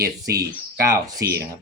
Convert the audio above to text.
7494 นะครับ